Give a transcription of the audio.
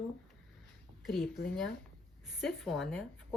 Кріплення, сифони.